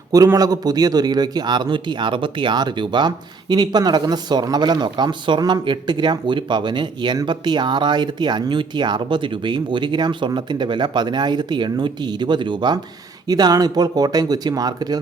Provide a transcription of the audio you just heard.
കുരുമുളക് പുതിയത് 1 കിലോയ്ക്ക് 666 രൂപ. ഇനിയിപ്പം നടക്കുന്ന സ്വർണ്ണവില നോക്കാം. സ്വർണം 8 ഗ്രാം ഒരു പവന് 86,560 രൂപയും 1 ഗ്രാം സ്വർണത്തിന്റെ വില 10,820 രൂപ. ഇതാണ് ഇപ്പോൾ കോട്ടയം കൊച്ചി മാർക്കറ്റിൽ.